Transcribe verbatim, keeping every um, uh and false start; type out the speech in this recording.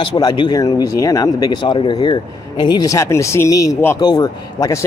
That's what I do here in Louisiana. I'm the biggest auditor here. And he just happened to see me walk over. Like I said,